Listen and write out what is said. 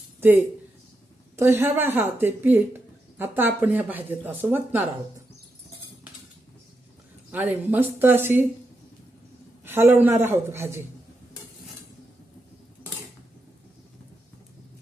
ते. तर ह्या हा ते पीठ आता आपण ह्या भाजीत असं वतणार आहोत आणि मस्त अशी हलवणार आहोत भाजी.